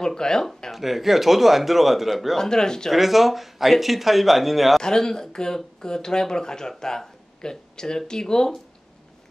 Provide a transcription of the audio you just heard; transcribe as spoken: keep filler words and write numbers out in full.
볼까요? 네, 그러니까 저도 안 들어가더라고요. 안 들어가시죠? 그래서 IT 타입 아니냐. 다른 그, 그 드라이버를 가져왔다. 그 제대로 끼고.